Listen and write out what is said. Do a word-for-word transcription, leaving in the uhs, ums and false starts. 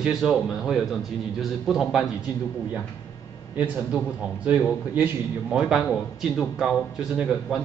些时候我们会有一种情形，就是不同班级进度不一样，因为程度不同，所以我也许有某一班我进度高，就是那个完。